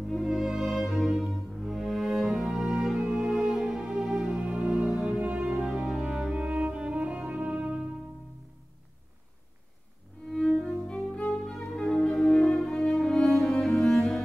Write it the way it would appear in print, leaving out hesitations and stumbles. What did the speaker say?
(no speech)